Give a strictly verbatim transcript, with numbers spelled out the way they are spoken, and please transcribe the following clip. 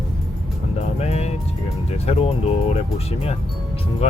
그 다음에 지금 이제 새로운 노래 보시면 중간.